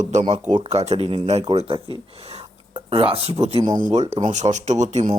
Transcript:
মোকদ্দমা, কোর্ট কাচারি নির্ণয় করে থাকে। রাশিপতি মঙ্গল এবং ষষ্ঠপতি।